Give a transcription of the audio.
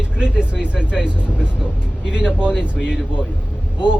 Відкрити свої серця Ісусу Христу, і Він наповнить своєю любов'ю. Бог.